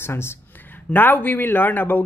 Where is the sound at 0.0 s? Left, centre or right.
Left.